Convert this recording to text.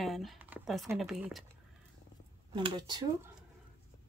And that's going to be number 2.